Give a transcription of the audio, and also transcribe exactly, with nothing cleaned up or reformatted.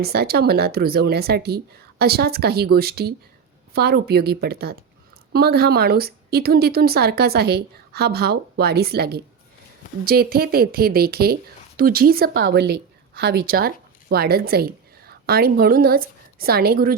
माणसाच्या मनात रुजवण्यासाठी अशाच काही गोष्टी फार उपयोगी पडतात. मग हा माणूस इथून तिथून सारखाच आहे हा भाव वाढीस लागेल. जेथे तेथे देखे तुझीच पावले हा विचार वाढत जाईल. आणि म्हणूनच साने गुरुजी.